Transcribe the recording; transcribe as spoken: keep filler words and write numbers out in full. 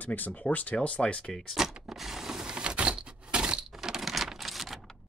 To make some horsetail slice cakes.